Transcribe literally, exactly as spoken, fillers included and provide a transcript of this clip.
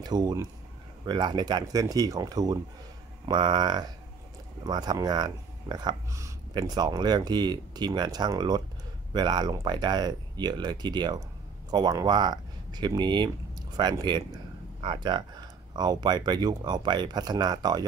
Tool เวลาในการเคลื่อนที่ของ tool มา มาทำงานนะครับ เป็นสองเรื่องที่ทีมงานช่างลดเวลาลงไปได้เยอะเลยทีเดียว ก็หวังว่าคลิปนี้แฟนเพจ อาจจะเอาไปประยุกต์เอาไปพัฒนาต่อยอด